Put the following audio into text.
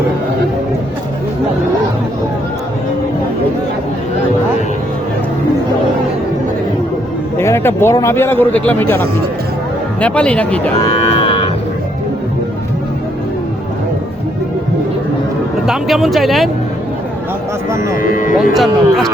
এখানে একটা বড় নাবিয়ালা গরু দেখলাম, এটা নাকি নেপালি নাকি? এটা দাম কেমন চাইলেন? 55। 55।